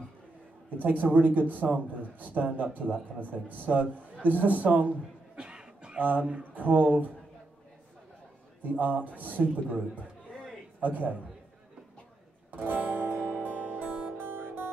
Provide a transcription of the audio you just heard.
It takes a really good song to stand up to that kind of thing. So this is a song called The Art Supergroup. Okay.